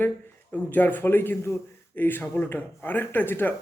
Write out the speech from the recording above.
এবং যার ফলেই কিন্তু এই সাফল্যটা। আরেকটা যেটা।